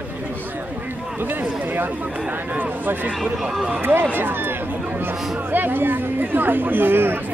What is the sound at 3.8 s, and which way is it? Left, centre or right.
Speech, right.